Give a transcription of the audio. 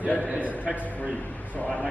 It's tax free. So I like.